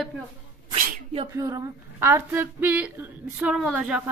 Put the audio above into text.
Yapıyorum. Artık bir sorum olacak.